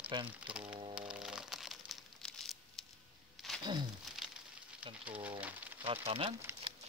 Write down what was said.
Pentru tratament.